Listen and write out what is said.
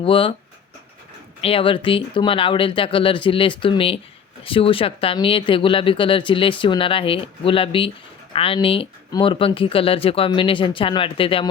व यावरती तुम्हाला आवडेल त्या कलरची लेस तुम्ही शिवू शकता. मी येथे गुलाबी कलरची लेस शिवणार आहे. गुलाबी आणि मोरपंखी कलरचे कॉम्बिनेशन छान वाटते, त्यामुळे.